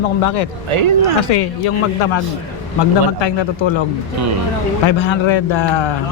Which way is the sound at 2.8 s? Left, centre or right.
Left.